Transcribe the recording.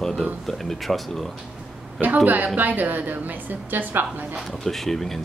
The Amitrust. Then how do I apply the medicine? Just rub like that. After shaving and.